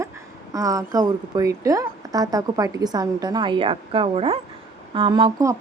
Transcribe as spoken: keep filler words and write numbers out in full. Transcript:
அக்கா ஊருக்கு போயிட்டு தாத்தாவுக்கும் பாட்டிக்கும் சாமி கும்பிட்டோன்னா ஐ அக்காவோட அம்மாவுக்கும்.